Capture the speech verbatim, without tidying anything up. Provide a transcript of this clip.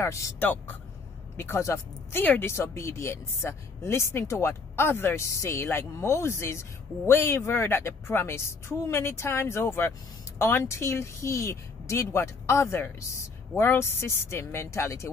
Are stuck because of their disobedience, listening to what others say. Like Moses wavered at the promise too many times over until he did what others, world system mentality.